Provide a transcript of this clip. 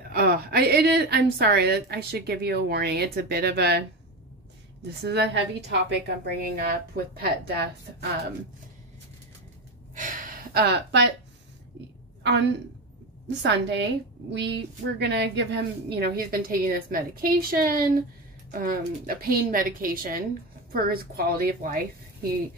Oh, it is. I'm sorry that I should give you a warning. It's a bit of a, this is a heavy topic I'm bringing up with pet death. But on Sunday, we were going to give him, you know, he's been taking this medication, a pain medication for his quality of life. He